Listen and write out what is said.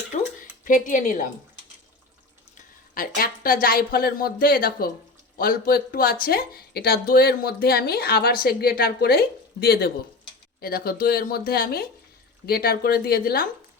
একটু ফেটিয়ে নিলাম। আর একটা জায়ফলের মধ্যে দেখো অল্প একটু আছে, এটা দইয়ের মধ্যে আমি আবার সে গ্রেটার করেই দিয়ে দেব। এ দেখো দইয়ের মধ্যে আমি গ্রেটার করে দিয়ে দিলাম।